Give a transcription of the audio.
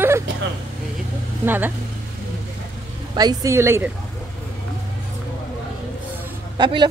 Nada. Bye, see you later. Papi, lo